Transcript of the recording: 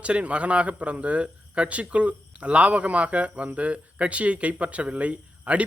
மகனாக பிறந்து கட்சிக்குள் லாவகமாக வந்து கட்சியை கைப்பற்றவில்லை.